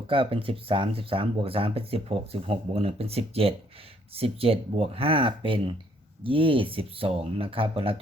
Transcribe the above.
9 เป็น 13 13 บวก 3 เป็น 16 16 บวก 1 เป็น 17 17 บวก 5 เป็น 22 นะครับผลลัพธ์